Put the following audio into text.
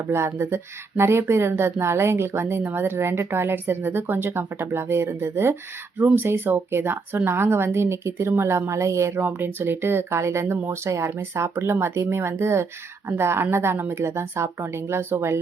இருந்தது. நிறைய பேர் இருந்ததுனால எங்களுக்கு வந்து இந்த மாதிரி 2 டாய்லெட்ஸ் இருந்தது. கொஞ்சம் கம்ஃபர்டபுளாகவே இருந்தது. Room size okay தான். ஸோ நாங்கள் வந்து இன்றைக்கி திருமலா மலை ஏறுறோம் அப்படின்னு சொல்லிட்டு காலையிலேருந்து மோஸ்ட்டாக யாருமே சாப்பிடல. மதியமே வந்து அந்த அன்னதானம் இதில் தான் சாப்பிட்டோம் இல்லைங்களா. ஸோ